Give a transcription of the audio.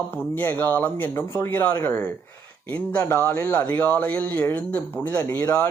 புண்ணிய காலம் என்றும் சொல்கிறார்கள். இந்த நாளில் அதிகாலையில் எழுந்து புனித நீராடி.